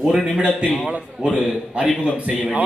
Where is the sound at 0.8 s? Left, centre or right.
Right.